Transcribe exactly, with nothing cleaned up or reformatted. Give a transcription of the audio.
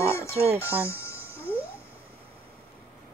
It's really fun.